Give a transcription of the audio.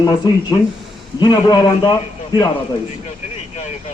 için yine bu alanda bir aradayız.